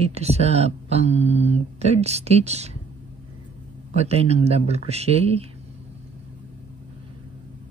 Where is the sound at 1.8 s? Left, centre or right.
Right.